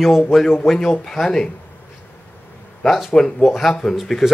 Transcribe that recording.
When you're panning, that's when what happens, because.